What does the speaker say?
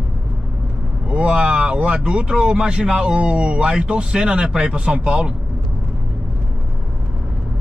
Ou a Dutra ou o Marginal, o Ayrton Senna, né? Pra ir pra São Paulo.